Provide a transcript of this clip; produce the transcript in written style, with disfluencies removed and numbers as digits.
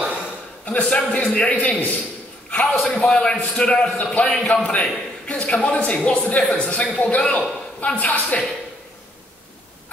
In the 70s and the 80s, how Singapore Airlines stood out as a plane company. Because it's commodity, what's the difference? The Singapore Girl, fantastic.